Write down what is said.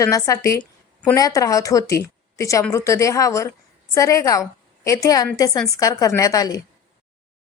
शिक्षणासाठी पुण्यात राहत होती. तिच्या मृतदेहावर चरेगाव येथे अंत्यसंस्कार करण्यात आले.